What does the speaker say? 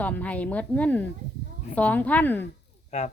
ซ่อมให้เมิดเงิน2,000 ครับ